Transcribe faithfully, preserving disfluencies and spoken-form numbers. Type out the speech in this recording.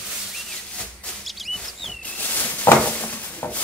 (no speech)